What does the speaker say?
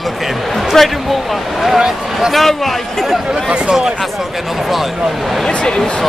Look at him. Bread and water. No way. That's not getting on the flight. Yes, it is.